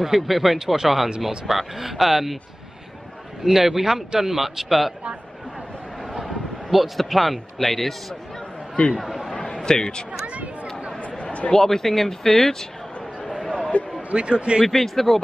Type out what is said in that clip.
We went to wash our hands in Molton Brown. No, we haven't done much, but what's the plan, ladies? Food. Food. What are we thinking for food? We cooking. We've been to the Royal